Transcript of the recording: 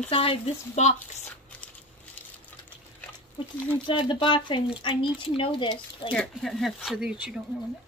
Inside this box. What is inside the box? I need to know this. Like, Here, so that you don't ruin it.